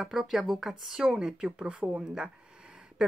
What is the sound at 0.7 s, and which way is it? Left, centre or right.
A woman's voice, centre.